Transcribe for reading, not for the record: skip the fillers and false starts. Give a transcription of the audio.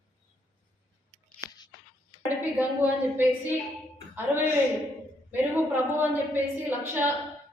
నడిపి గంగు అని చెప్పేసి 60,000, మెరుగు ప్రభు అని చెప్పేసి 1,00,000.